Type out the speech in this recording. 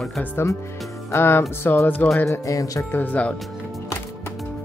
Custom. So let's go ahead and check those out.